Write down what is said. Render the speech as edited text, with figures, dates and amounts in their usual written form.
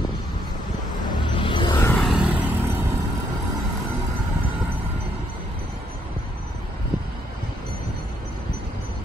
(no speech)